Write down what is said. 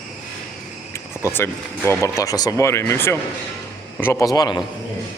Так, оце два борта зараз обварюємо і все. Жопа зварена?